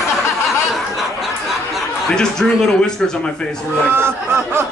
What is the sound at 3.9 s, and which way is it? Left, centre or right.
Speech, right.